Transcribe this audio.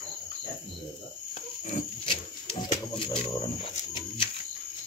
Taga Mandalora na.